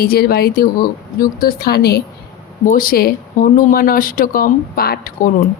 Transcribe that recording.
নিজের বাড়িতে উপযুক্ত স্থানে বসে হনুমান অষ্টকম পাঠ করুন।